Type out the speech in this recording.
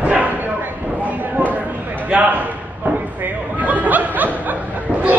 Ya.